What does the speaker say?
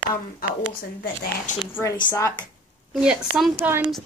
are awesome, but they actually really suck. Yeah, sometimes.